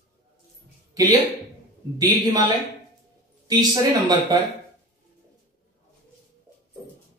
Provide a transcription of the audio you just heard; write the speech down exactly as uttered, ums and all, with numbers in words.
Clear, दीर्घ हिमालय। तीसरे number पर।